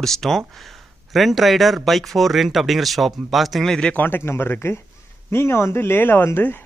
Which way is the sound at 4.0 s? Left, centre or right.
Left.